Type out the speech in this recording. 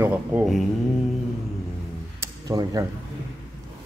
갖고 저는 그냥.